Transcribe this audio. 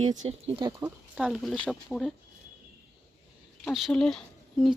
দিয়েছে। দেখো তালগুলো সব পড়ে। আসলে।